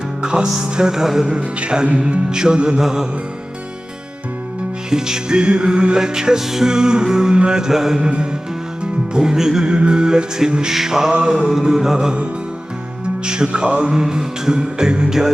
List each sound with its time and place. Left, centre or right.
0.2 s music: right
1.3 s music: right
4.9 s music: centre
7.7 s music: centre
8.0 s music: right
9.6 s music: right
13.2 s music: right